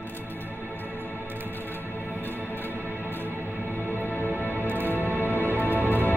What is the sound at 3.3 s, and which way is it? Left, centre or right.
Music, right.